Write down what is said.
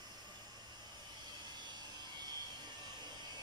(no speech)